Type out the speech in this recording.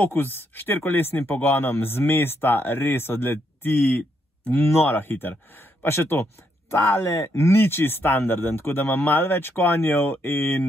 Focus s štirikolesnim pogonom z mesta res odleti noro hitro. Pa še to, tale ni čisto standarden, tako da ima malo več konjev in